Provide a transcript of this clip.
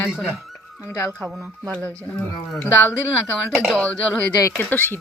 আমি ডাল খাবো না, ভালো লাগছে না। ডাল দিলে না কেমন একটা জল জল হয়ে যায়, একে তো শীত।